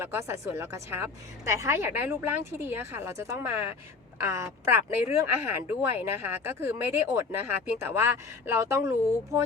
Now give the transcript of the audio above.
แล้วก็สัดส่วนเรากระชับ แต่ถ้าอยากได้รูปร่างที่ดีอะค่ะ เราจะต้องมา ปรับในเรื่องอาหารด้วยนะคะ ก็คือไม่ได้อดนะคะ เพียงแต่ว่าเราต้องรู้โภ